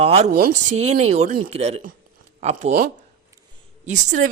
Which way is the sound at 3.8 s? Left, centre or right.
Right.